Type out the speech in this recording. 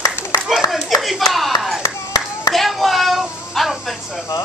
Squidland, give me 5! Down low! I don't think so.